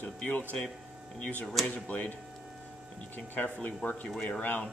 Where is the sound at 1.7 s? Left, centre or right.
Left.